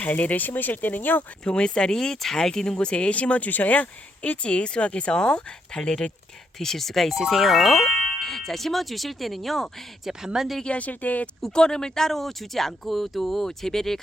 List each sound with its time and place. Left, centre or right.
0.0 s speech: left
1.5 s speech: left
2.7 s speech: left
6.6 s speech: centre
8.2 s speech: centre
10.0 s speech: centre
10.7 s speech: left
11.5 s speech: centre